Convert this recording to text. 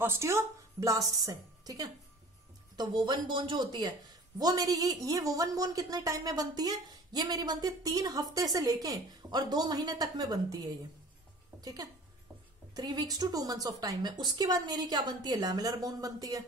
Osteoblast से, ठीक है। तो वोवन बोन जो होती है वो मेरी ये वोवन बोन कितने टाइम में बनती है? ये मेरी बनती है 3 हफ्ते से लेके और 2 महीने तक में बनती है ये, ठीक है, 3 weeks to 2 months of time में। उसके बाद मेरी क्या बनती है? लैमेलर बोन बनती है।